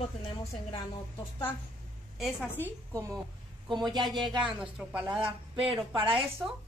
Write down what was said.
Lo tenemos en grano tostado. Es así como ya llega a nuestro paladar. Pero para eso